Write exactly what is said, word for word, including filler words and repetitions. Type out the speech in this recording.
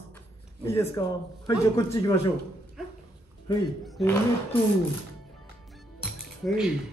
いいですか。はい、じゃあこっち行きましょう。はい、おめでとう。はい。